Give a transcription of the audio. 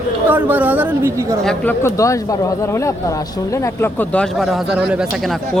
10-12 হাজার হলে বিক্রি করা যাবে। 1,10-12 হাজার হলে আপনারা শুনলেন, 1,10-12 হাজার হলে বেচা কেনা।